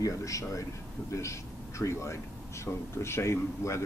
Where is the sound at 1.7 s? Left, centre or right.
Left.